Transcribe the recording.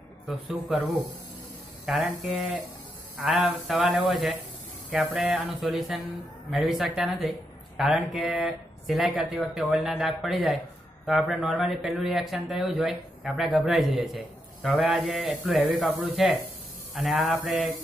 તો શું કરવું? કારણ કે આ સવાલ એવો છે કે આપણે આનું સોલ્યુશન મેળવી શકતા નથી, કારણ કે સિલાઈ કરતી વખતે ઓઇલના દાગ પડી જાય તો આપણે નોર્મલી પહેલું રિએક્શન તો એવું જ હોય કે આપણે ગભરાઈ જઈએ છીએ. તો હવે આ જે એટલું હેવી કપડું છે અને આ આપણે